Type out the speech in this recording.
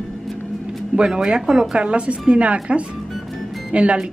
Bueno, voy a colocar las espinacas en la